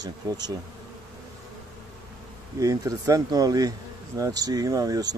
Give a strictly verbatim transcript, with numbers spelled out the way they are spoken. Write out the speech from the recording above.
Ploču je interesantno, ali znači imam još.